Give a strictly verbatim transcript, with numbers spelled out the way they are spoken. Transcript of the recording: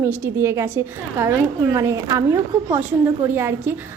মিষ্টি দিয়ে গেছে, কারণ মানে আমিও খুব পছন্দ করি আর কি।